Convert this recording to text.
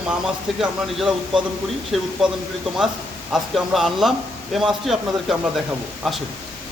মা মাছ থেকে আমরা নিজেরা উৎপাদন করি, সেই উৎপাদনকৃত মাছ আজকে আমরা আনলাম। এই মাছটি আপনাদেরকে আমরা দেখাবো, আসেন।